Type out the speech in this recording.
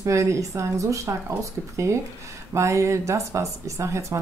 Würde ich sagen, so stark ausgeprägt, weil das, was ich sage jetzt mal